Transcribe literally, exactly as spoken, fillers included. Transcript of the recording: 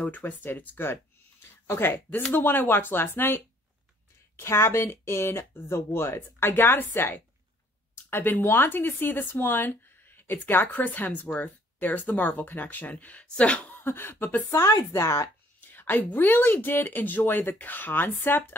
Twisted. It's good. Okay, this is the one I watched last night, Cabin in the Woods. I gotta say, I've been wanting to see this one. It's got Chris Hemsworth. There's the Marvel connection. So, but besides that, I really did enjoy the concept.